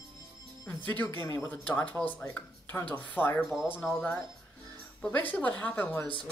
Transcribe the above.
Video gaming with the dodgeballs like turn to fireballs and all that. But basically what happened was